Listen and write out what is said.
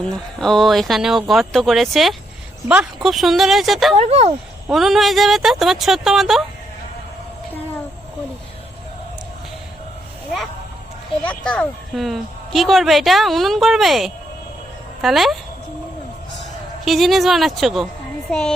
ও এখানে ও গর্ত করেছে। বাহ, খুব সুন্দর হয়েছে তো। উনুন হয়ে যাবে তো তোমার ছোট্ট মতো। এটা তো। কি করবে এটা? উনুন করবে? তাহলে কি জিনিস বানাচ্ছ গো?